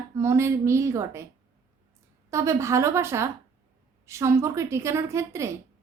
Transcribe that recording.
মনের মিল ঘটে। তবে ভালোবাসা সম্পর্ক টিকানোর ক্ষেত্রে।